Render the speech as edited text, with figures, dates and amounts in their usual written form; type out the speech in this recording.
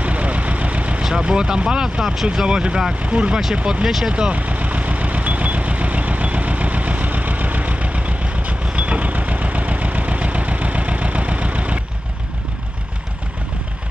Trzeba było tam balans naprzód założyć, bo jak kurwa się podniesie, to...